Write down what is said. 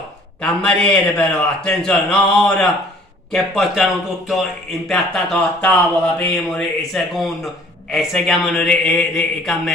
Cameriere però, attenzione, no ora che portano tutto impiattato a tavola, primo e secondo, e si chiamano i camerieri.